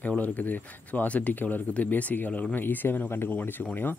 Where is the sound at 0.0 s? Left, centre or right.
Left.